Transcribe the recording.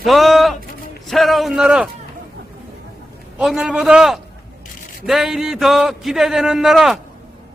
더 새로운 나라, 오늘보다 내일이 더 기대되는 나라.